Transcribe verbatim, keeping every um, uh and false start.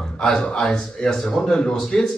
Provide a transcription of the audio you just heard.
Also, eins, erste Runde, los geht's.